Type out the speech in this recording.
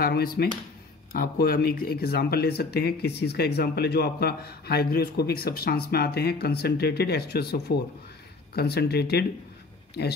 रहा हूँ इसमें आपको हम एक एग्जांपल ले सकते हैं। किस चीज़ का एग्जांपल है जो आपका हाइग्रोस्कोपिक सब्सटेंस में आते हैं, concentrated H2SO4, concentrated।